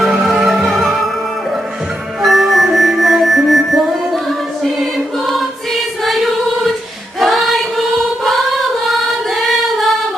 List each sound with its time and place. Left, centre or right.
0.2 s music: centre
2.2 s music: centre
4.6 s choir: centre